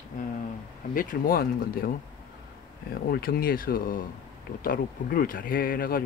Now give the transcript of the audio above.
한 며칠 모아놓은 건데요. 오늘 정리해서 또 따로 분류를 잘 해놔가지고.